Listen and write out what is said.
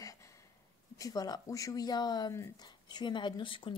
Puis voilà، وشوية شوية معدنوس يكون.